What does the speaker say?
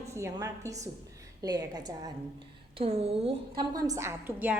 เคียงมากที่สุด แลก็จะถูทำความสะอาดทุกอย่าง